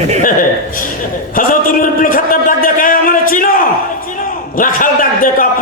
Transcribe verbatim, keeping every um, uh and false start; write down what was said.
হযরত উমর ইবনে খাত্তাব ডাক দেখায়, আমার চিনো? রাখাল ডাক দেখা।